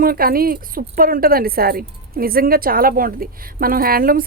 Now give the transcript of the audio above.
కానీ సూపర్ ఉంటుందండి శారీ, నిజంగా చాలా బాగుంటుంది. మనం హ్యాండ్లూమ్.